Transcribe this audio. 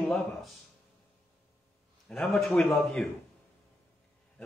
Love us and how much we love you. And